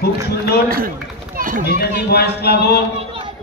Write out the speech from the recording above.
খুব সুন্দর। নেতাজি বয়েজ ক্লাবও।